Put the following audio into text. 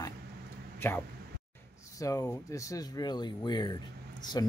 Ciao. So this is really weird. So